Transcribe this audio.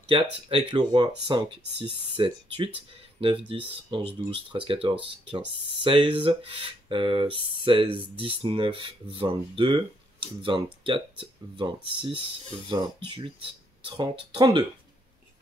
4, avec le roi 5, 6, 7, 8, 9, 10, 11, 12, 13, 14, 15, 16, 16, 19, 22, 24, 26, 28, 30, 32.